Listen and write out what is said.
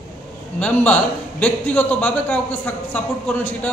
Member ব্যক্তিগতভাবে কাউকে support করেন সেটা।